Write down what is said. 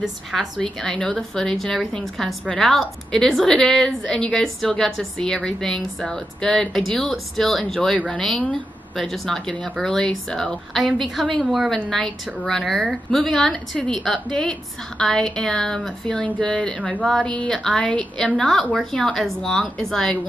This past week, and I know the footage and everything's kind of spread out. It is what it is, and you guys still got to see everything, so it's good. I do still enjoy running, but just not getting up early, so I am becoming more of a night runner. Moving on to the updates, I am feeling good in my body. I am not working out as long as I